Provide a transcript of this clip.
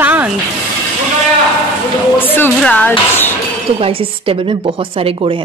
सुवराज। तो गाइस इस स्टेबल में बहुत सारे घोड़े हैं।